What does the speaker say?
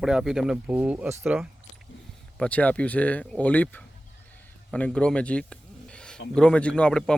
આપણે આપ્યું તેમને ભૂ અસ્ત્ર, પછી આપ્યું છે ઓલિફ અને grow magic. Grow મેજિકનો આપણે પંપ.